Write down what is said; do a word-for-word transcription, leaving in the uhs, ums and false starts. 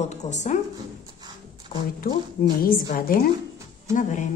Косъм, който не е изваден на време.